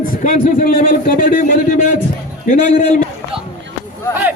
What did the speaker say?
Constitution level kabaddi మొదటి match inaugural.